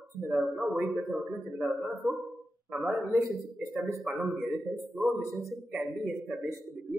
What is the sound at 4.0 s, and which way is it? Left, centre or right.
Speech, centre.